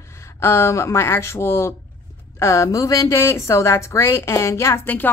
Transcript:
My actual move-in date. So that's great. And yeah, thank y'all.